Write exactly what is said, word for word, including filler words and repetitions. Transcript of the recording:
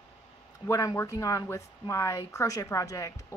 what I'm working on with my crochet project.